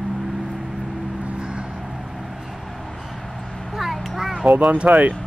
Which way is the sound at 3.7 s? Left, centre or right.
Centre.